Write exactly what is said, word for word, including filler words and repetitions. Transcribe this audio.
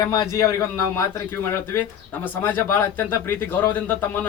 G ಅವರಿಗೆ ಒಂದು ನಾವು ಮಾತ್ರ ಕಿವಿ ಮಾಡ್ತೀವಿ. ನಮ್ಮ ಸಮಾಜ ಬಹಳ ಅತ್ಯಂತ ಪ್ರೀತಿ ಗೌರವದಿಂದ ತಮ್ಮನ್ನು.